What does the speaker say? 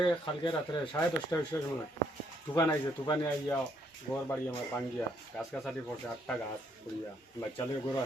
কালকে রাত্রে 10:30টার সময় তুফান আইছে, তুফানে আইয়া ঘর বাড়ি আমার ভাঙ্গিয়া গাছ গাছালি পড়ছে, আটটা গাছ পড়িয়া বাচ্চা লইয়া ঘর।